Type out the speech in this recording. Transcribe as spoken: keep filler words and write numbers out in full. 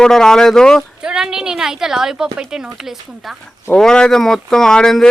కూడా రాలేదు. చూడండి, నేను అయితే లాలీపాప్ అయితే నోట్లు వేసుకుంటా. ఓవర్ అయితే మొత్తం ఆడింది.